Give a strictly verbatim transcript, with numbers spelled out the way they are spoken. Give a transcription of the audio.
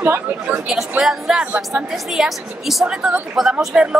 Que nos pueda durar bastantes días y sobre todo que podamos verlo.